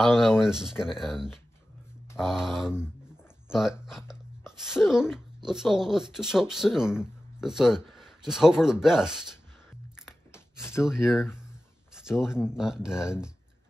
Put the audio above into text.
I don't know when this is going to end. But soon. Let's just hope soon. Let's just hope for the best. Still here, still not dead.